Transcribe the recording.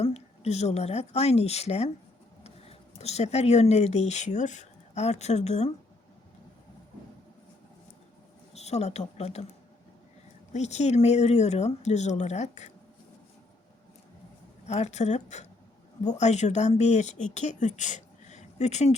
Düz olarak aynı işlem. Bu sefer yönleri değişiyor. Artırdım. Sola topladım. Bu iki ilmeği örüyorum düz olarak. Artırıp bu ajurdan 1, 2, 3. Üçüncü.